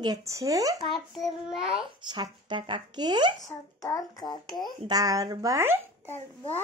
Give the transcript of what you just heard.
গেছে 7 টাকাকে দারবায়।